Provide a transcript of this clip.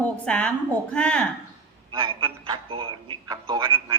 63 65 เพิ่นกลับตัวนี่ กลับตัวกันนั่น